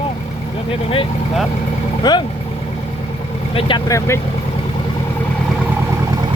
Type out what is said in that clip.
เดี๋ยวเทตรงนี้ ฮะ เพิ่ง ได้จัดเรมบิ๊ก